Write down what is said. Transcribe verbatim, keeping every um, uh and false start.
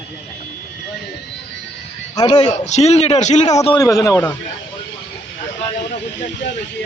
আর এটা শিল যেটা, শিলটা কত করে বেচেন ওটা?